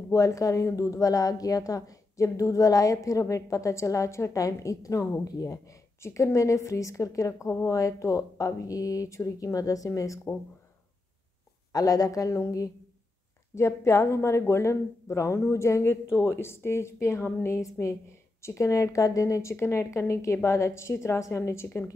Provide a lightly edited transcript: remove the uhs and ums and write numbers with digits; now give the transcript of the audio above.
Boil कर रही हूँ, दूध वाला आ गया था। जब दूध वाला आया फिर हमें पता चला अच्छा टाइम इतना हो गया है। चिकन मैंने फ्रीज़ करके रखा हुआ है, तो अब ये छुरी की मदद से मैं इसको अलहदा कर लूँगी। जब प्याज हमारे गोल्डन ब्राउन हो जाएंगे तो इस स्टेज पे हमने इसमें चिकन ऐड कर देना है। चिकन ऐड करने के बाद अच्छी तरह से हमने चिकन की।